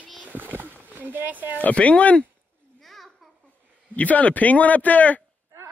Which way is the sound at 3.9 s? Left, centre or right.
Left.